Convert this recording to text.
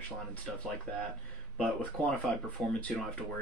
Line and stuff like that. But with quantified performance, you don't have to worry.